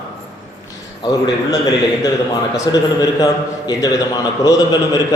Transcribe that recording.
அவர்களுடைய உள்ளங்களில் எந்த விதமான கசடுகளும் இருக்காது, எந்த விதமான குரோதங்களும் இருக்காது.